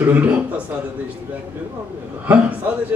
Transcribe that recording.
Orta sahada değişti. Ben biliyorum, anlıyorum. Ha? Sadece.